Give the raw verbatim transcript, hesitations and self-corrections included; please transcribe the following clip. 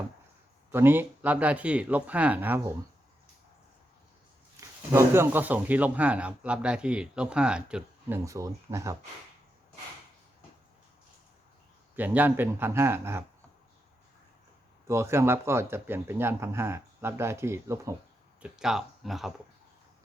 ตัวนี้รับได้ที่ลบห้านะครับผม ตัวเครื่องก็ส่งที่ลบห้านะครับ รับได้ที่ลบห้าจุดหนึ่งศูนย์นะครับ เปลี่ยนย่านเป็นพันห้านะครับ ตัวเครื่องรับก็จะเปลี่ยนเป็นย่านพันห้ารับได้ที่ลบหกจุดเก้านะครับผม